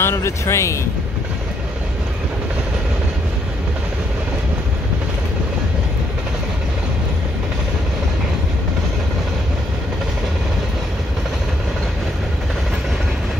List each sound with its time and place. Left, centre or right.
0.0 s speech: left